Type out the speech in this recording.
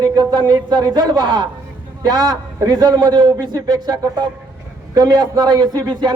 मेडिकलचा नीटचा result पहा, त्या रिझल्टमध्ये OBC पेक्षा कट ऑफ कमी असणारा एसईबीसी.